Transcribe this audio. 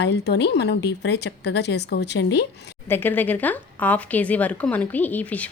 ఆయిల్తోని మనం deep fry చక్కగా చేసుకోవచ్చండి. దగ్గర దగ్గరగా హాఫ్ కేజీ వరకు మనకి ఈ ఫిష్.